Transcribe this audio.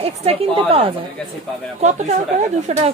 Extra কিনতে পাওয়া যায়। কত টাকা করে? 200 টাকা।